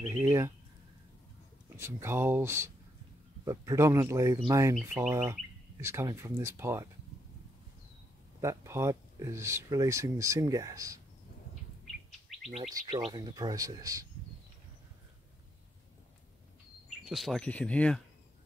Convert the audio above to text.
Over here, some coals, but predominantly the main fire is coming from this pipe. That pipe is releasing the syngas, and that's driving the process. Just like you can hear.